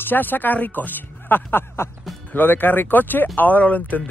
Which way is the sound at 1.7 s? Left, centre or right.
Left.